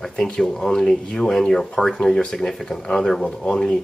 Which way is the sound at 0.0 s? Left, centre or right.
Centre.